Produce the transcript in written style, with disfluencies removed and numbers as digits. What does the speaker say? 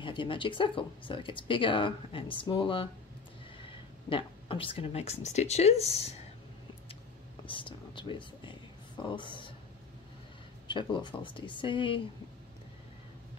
Have your magic circle. So it gets bigger and smaller. Now I'm just going to make some stitches. I'll start with a false treble or false DC.